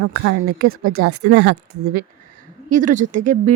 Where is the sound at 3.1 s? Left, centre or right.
Right.